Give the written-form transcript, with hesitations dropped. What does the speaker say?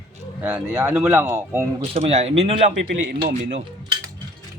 Ayan, ano mo lang oh, kung gusto mo yan, menu lang pipiliin mo, menu.